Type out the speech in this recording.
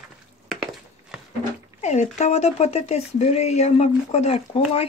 Evet, tavada patates böreği yapmak bu kadar kolay.